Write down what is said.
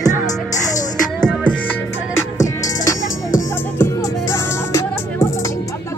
Como que te lo voy a devolver. Yo soy de Suecia, soy una que nunca te quiso, pero en las horas te voto. Me encanta.